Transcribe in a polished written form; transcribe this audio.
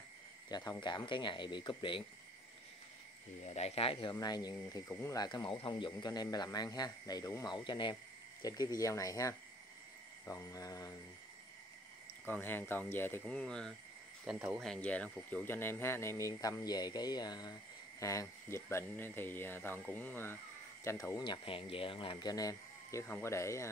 Cho thông cảm cái ngày bị cúp điện. Thì đại khái thì hôm nay thì cũng là cái mẫu thông dụng cho anh em làm ăn ha, đầy đủ mẫu cho anh em trên cái video này ha. Còn hàng toàn về thì cũng tranh thủ hàng về đang phục vụ cho anh em ha, anh em yên tâm về cái hàng dịch bệnh thì toàn cũng tranh thủ nhập hàng về làm cho anh em, chứ không có để.